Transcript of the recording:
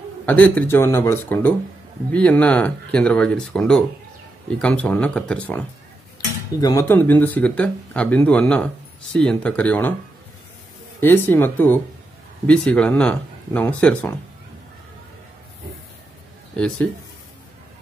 ಅದೇ ತ್ರಿಜ್ಯವನ್ನು ಬಳಸಿಕೊಂಡು ಬಿಯನ್ನು ಕೇಂದ್ರವಾಗಿರಿಸಿಕೊಂಡು ಈ ಕಂಸವನ್ನು ಕತ್ತರಿಸೋಣ. ಈಗ ಮತ್ತೊಂದು ಬಿಂದು ಸಿಗುತ್ತೆ. ಆ ಬಿಂದುವನ್ನು ಸಿ ಅಂತ ಕರೆಯೋಣ. AC ಮತ್ತು BCಗಳನ್ನು ನಾವು ಸೇರಿಸೋಣ. AC.